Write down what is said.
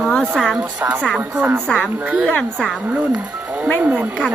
อ๋อ สามคน สามเครื่อง สามรุ่น ไม่เหมือนกัน